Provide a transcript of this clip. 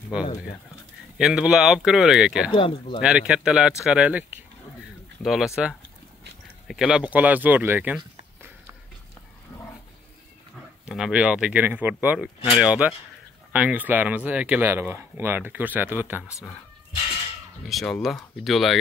Bo'ldi. Endi bular olib kiraverak aka. Olib kiramiz bularni. Nari kattalarni chiqaraylik. Xudo xolasa. Akalar, buqalar zo'r lekin. Mana bu yoqda Greenford bor, nari yoqda anguslarimizni akalari bor. Ularni ko'rsatib o'tamiz mana. Inshaalloh videolarga.